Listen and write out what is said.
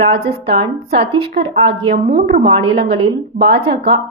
ராஜஸ்தான், சத்தீஸ்கர் ஆகிய 3 மாநிலங்களில் பாஜக